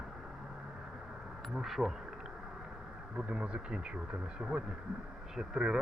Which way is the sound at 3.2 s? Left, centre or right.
Right.